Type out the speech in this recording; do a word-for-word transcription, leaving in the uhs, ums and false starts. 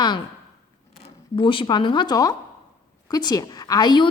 무엇이 반응하죠? 그치? 아이오.